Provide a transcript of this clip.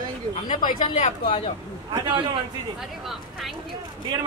हमने पहचान लिया आपको, आ जाओ। आ जाओ, आ जाओ मानसी जी। अरे वाह, thank you. Dear.